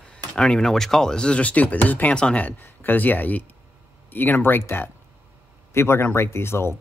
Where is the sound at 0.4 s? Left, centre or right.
Centre.